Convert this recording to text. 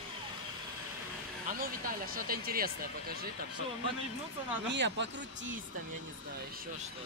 А ну, Виталя, что-то интересное покажи там. Что, мне наебнуться надо? Не, покрутись там, я не знаю, еще что.